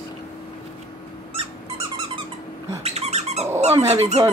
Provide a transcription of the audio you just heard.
Oh, I'm having fun.